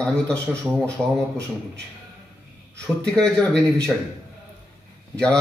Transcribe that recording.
আমিও তার সঙ্গে সহমত পোষণ করছি। সত্যিকারের যারা বেনিফিশিয়ারি, যারা